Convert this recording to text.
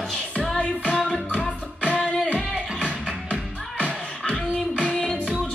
Saw you from across the planet, hey. I ain't being too.